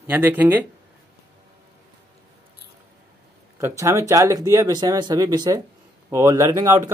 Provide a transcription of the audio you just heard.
यहाँ देखेंगे कक्षा में 4 लिख दिया, विषय में सभी विषय, और लर्निंग आउटकम।